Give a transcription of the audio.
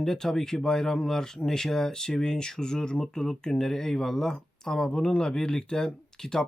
Tabii ki bayramlar, neşe, sevinç, huzur, mutluluk günleri eyvallah. Ama bununla birlikte kitap.